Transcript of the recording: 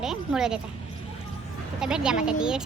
मुळवेद्याचा, तिथं भेट द्या म्हणते ती.